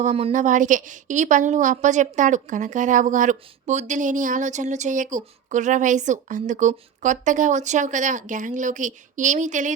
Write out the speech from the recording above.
ఉన్నవాడికే ఈ పనులు అప్పచెప్తాడు కనకారావు గారు. బుద్ధి లేని ఆలోచనలు చేయకు, కుర్ర వయసు, అందుకు కొత్తగా వచ్చావు కదా గ్యాంగ్లోకి, ఏమీ తెలియదు.